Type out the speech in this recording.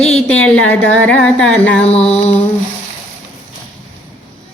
తెల్ల దొరతనము.